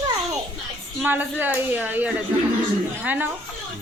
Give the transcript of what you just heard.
मलाच येड्यात जमा केलं, है ना हो?